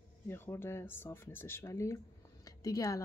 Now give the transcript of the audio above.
یه خورده صاف نیستش، ولی دیگه الان.